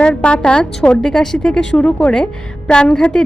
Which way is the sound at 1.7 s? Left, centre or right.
Left.